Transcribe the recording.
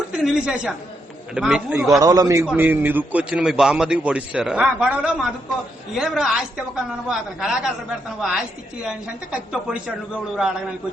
పూర్తిగా నిలిచేశాను. అంటే ఈ గొడవలో మీ దుక్కు వచ్చిన మీ బామ్మదికి పొడిస్తారా? ఆ గొడవలో మా దుక్కు ఏమిరా ఆస్తి ఇవ్వకన్నాను, అతను కళాకారులు పెడతాను, ఆస్తి ఇచ్చి అనేసి అంటే కత్తితో పొడిచాడు. నువ్వెవడు అడగడానికి.